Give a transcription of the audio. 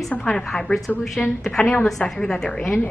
Some kind of hybrid solution, depending on the sector that they're in.